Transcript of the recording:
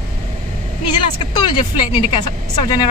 Ni jelas ketul je flat ni dekat Saujana.